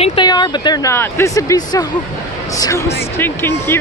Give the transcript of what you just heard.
Think they are, but they're not. This would be so, so stinking cute.